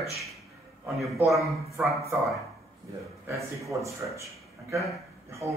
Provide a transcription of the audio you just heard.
On your bottom front thigh. Yeah. That's your quad stretch. Okay? You hold.